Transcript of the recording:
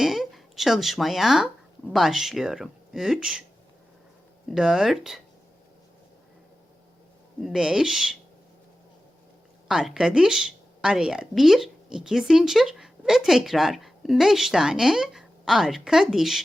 Çalışmaya başlıyorum. 3, 4, 5, arka diş, araya 1, 2 zincir ve tekrar 5 tane arka diş.